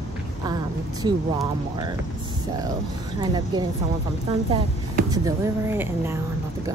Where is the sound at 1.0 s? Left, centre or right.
Centre.